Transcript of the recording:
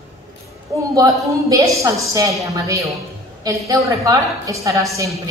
Un bes al cel, Amadeo. El teu record estarà sempre.